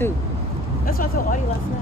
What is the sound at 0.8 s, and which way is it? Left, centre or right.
Speech, left.